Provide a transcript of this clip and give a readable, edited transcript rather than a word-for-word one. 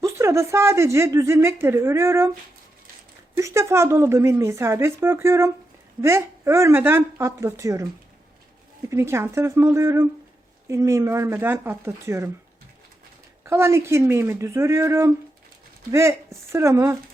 Bu sırada sadece düz ilmekleri örüyorum. 3 defa doladığım ilmeği serbest bırakıyorum ve örmeden atlatıyorum. İpimi kendi tarafıma alıyorum. İlmeğimi örmeden atlatıyorum. Kalan iki ilmeğimi düz örüyorum ve sıramı